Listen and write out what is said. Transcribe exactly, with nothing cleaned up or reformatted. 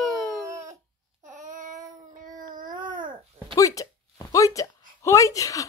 호이자, 호이자, 호이자.